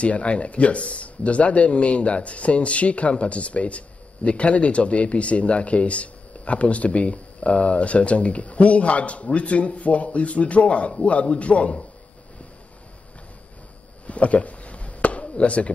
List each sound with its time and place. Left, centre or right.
0.0 s speech: left
14.0 s chop: left